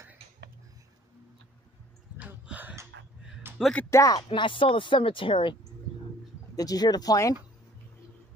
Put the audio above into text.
Look at that! And I saw the cemetery. Did you hear the plane?